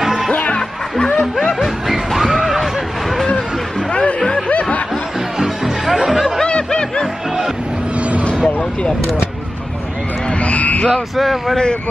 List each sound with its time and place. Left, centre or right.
0.0 s music: centre
0.3 s speech: left
0.6 s music: left
1.9 s a sound: centre
3.9 s music: left
4.5 s snicker: left
5.9 s music: centre
6.4 s snicker: left
10.4 s vehicle: left
10.9 s speech: centre